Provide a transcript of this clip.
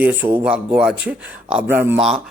সৌভাগ্য আছে, আপনার মা।